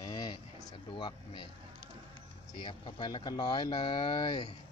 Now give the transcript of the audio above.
นี่สะดวกนี่ เสียบเข้าไปแล้วก็ร้อยเลย